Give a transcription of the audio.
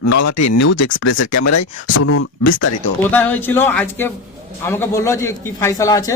Nalhati news এক্সপ্রেসের ক্যামেরায় শুনুন বিস্তারিত। কোথায় হয়েছিল আজকে আমাকে বললো যে কি ফাইসালা আছে।